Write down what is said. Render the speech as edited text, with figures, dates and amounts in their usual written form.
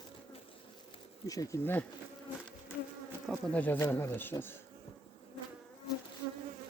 Bu şekilde kapatacağız arkadaşlar.